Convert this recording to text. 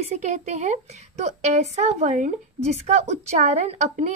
किसे कहते हैं? तो ऐसा वर्ण जिसका उच्चारण अपने